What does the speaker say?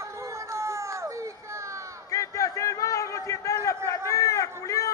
¿Qué te hace el vago si está en la platea, culiao?